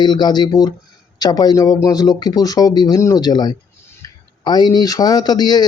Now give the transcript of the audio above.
গাজীপুর, চাঁপাইনবাবগঞ্জ, লক্ষ্মীপুর সহ বিভিন্ন জেলায় আইনি সহায়তা দিয়ে।